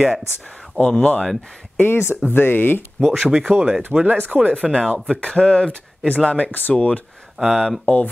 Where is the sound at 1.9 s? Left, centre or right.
Left.